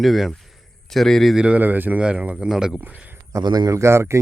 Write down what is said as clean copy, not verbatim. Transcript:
രൂപയാണ്. ചെറിയ രീതിയിൽ വിലപേശലും കാര്യങ്ങളൊക്കെ നടക്കും. അപ്പോൾ നിങ്ങൾക്ക് ആർക്കെങ്കിലും